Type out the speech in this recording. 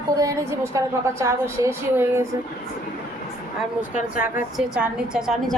করে এনেছি। মুস্কানের পাপা চা তো শেষই হয়ে গেছে, আর মুস্কান চা খাচ্ছে। চাটনি চা।